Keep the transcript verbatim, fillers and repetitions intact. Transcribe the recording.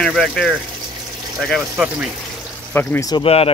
Back there. That guy was fucking me. Fucking me so bad.